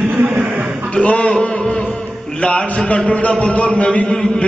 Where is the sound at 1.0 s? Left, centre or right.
Left.